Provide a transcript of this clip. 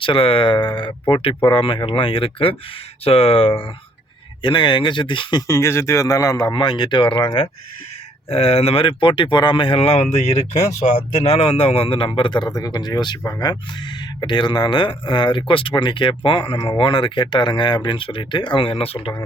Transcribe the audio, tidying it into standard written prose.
சில போட்டி பொறாமைகள்லாம் இருக்குது. ஸோ என்னங்க எங்கே சுற்றி இங்கே சுற்றி வந்தாலும் அந்த அம்மா இங்கிட்டே வர்றாங்க. இந்த மாதிரி போட்டி பொறாமைகள்லாம் வந்து இருக்கும். ஸோ அதனால வந்து அவங்க வந்து நம்பர் தர்றதுக்கு கொஞ்சம் யோசிப்பாங்க. பட் இருந்தாலும் ரிக்வஸ்ட் பண்ணி கேட்போம். நம்ம ஓனர் கேட்டாருங்க அப்படின்னு சொல்லிட்டு அவங்க என்ன சொல்கிறாங்க.